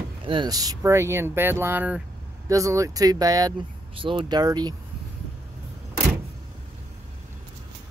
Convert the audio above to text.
And then a spray in bed liner. Doesn't look too bad. It's a little dirty.